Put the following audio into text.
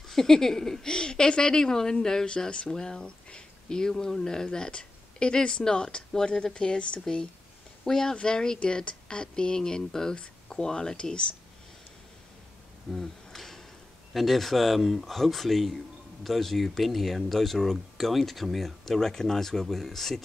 If anyone knows us well, you will know that it is not what it appears to be. We are very good at being in both qualities. And if hopefully those of you who've been here and those who are going to come here, they'll recognize where we're sitting.